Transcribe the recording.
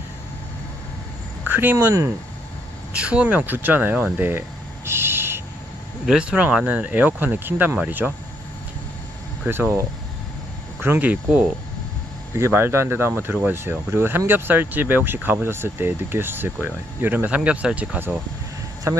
크림은 추우면 굳잖아요. 근데 레스토랑 안은 에어컨을 킨단 말이죠. 그래서 그런 게 있고, 이게 말도 안 되다 한번 들어봐 주세요. 그리고 삼겹살집에 혹시 가보셨을 때 느끼셨을 거예요. 여름에 삼겹살집 가서.